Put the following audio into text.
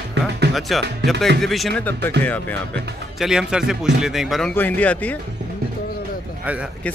हाँ अच्छा, जब तक एग्जीबिशन है तब तक है आप यहाँ पे। चलिए हम सर से पूछ लेते हैं एक बार, उनको हिंदी आती है? हिंदी थोड़ा थोड़ा आता है। किस?